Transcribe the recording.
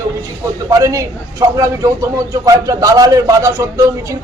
মিছিল করতে পারেনি। সংগ্রামী যৌথ মঞ্চ কয়েকটা দালালের বাধা সত্ত্বেও মিছিল।